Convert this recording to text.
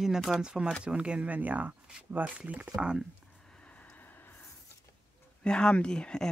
In eine Transformation gehen, wenn ja, was liegt an? Wir haben die